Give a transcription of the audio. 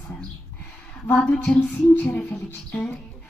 Vă aducem sincere felicitări.